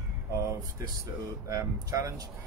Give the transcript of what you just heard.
of this little challenge.